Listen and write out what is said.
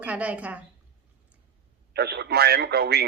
ค่ะ ได้ค่ะ ถ้าสูตรใหม่มันก็วิ่ง